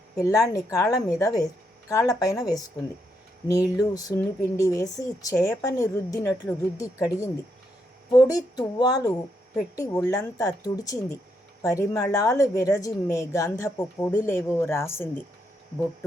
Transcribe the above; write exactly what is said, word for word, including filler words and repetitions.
పిల్లాణ్ణి కాళ్ళ మీద వే కాళ్లపైన వేసుకుంది. నీళ్లు సున్నిపిండి వేసి చేపని రుద్దినట్లు రుద్ది కడిగింది. పొడి తువ్వాలు పెట్టి ఒళ్ళంతా తుడిచింది. పరిమళాలు విరజిమ్మే గంధపు పొడులేవో రాసింది. బొట్టు.